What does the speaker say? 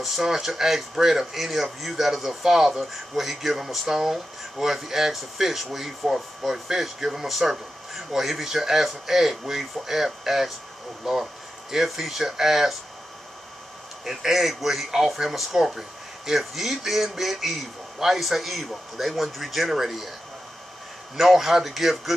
Son shall ask bread of any of you that is a father, will he give him a stone? Or if he asks a fish, will he for a fish give him a serpent? Or if he shall ask an egg, will he for ask, oh Lord, if he shall ask an egg, will he offer him a scorpion? If ye then being evil, why you say evil? Because they weren't regenerated yet. Know how to give good